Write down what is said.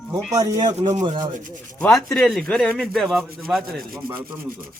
હોપારી એક નંબર આવે. વાતરેલી ઘરે અમિતભાઈ વાતરેલી.